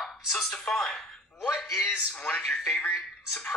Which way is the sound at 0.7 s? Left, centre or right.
Centre.